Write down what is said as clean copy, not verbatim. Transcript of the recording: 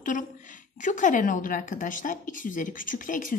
Durum. Q kare ne olur arkadaşlar? X üzeri küçük r, x